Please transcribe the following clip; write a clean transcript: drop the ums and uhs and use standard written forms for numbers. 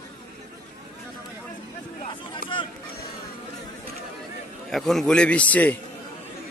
এখন গোলে বিশ্বে।